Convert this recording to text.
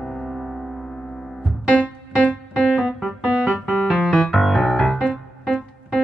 (no speech)